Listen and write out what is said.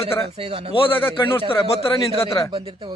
ಹೋದಾಗ ಕಣ್ಣುರ್ಸ್ತಾರೆ, ಬರ್ತಾರೆ, ನಿಂತ್ಕೋತಾರೆ. ಬಂದಿರ್ತಾರೆ.